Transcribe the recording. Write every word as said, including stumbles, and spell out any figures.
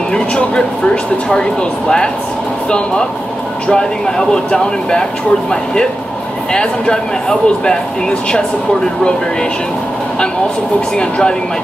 Neutral grip first to target those lats, thumb up, driving my elbow down and back towards my hip. And as I'm driving my elbows back in this chest supported row variation, I'm also focusing on driving my